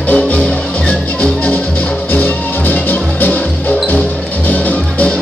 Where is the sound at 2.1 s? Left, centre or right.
Left.